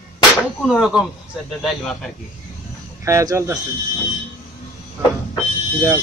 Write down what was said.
ওই কোন রকম ডাইল ভাত আর কি। খায়া চলতেছে। যাক।